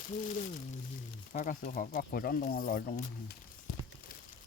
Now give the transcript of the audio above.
Pab koj xu hov koj quas tsob ntoo los zoo.